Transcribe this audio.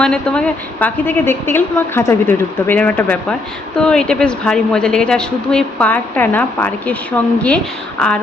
মানে তোমাকে পাখিদেরকে দেখতে গেলে তোমার খাঁচার ভিতরে ঢুকতে হবে, এরকম একটা ব্যাপার। তো এটা বেশ ভারী মজা লেগেছে। আর শুধু এই পার্কটা না, পার্কের সঙ্গে।